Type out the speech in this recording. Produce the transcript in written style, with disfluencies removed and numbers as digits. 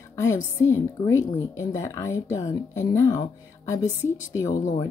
I have sinned greatly in that I have done, and now I beseech thee, O Lord,